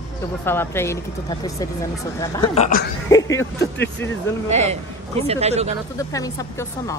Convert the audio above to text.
Eu vou falar pra ele que tu tá terceirizando o seu trabalho. Eu tô terceirizando meu trabalho. Que você tá jogando tudo pra mim só porque eu sou nova.